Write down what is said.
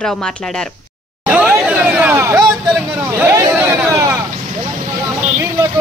రావు మాట్లాడారు.